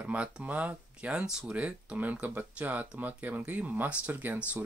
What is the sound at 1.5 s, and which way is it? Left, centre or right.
Speech, right.